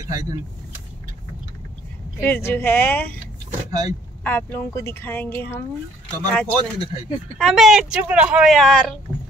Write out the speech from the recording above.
फिर जो है आप लोगों को दिखाएंगे हम। अबे चुप रहो यार।